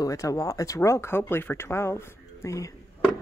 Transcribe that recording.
It's Royal Copley for 12. Yeah.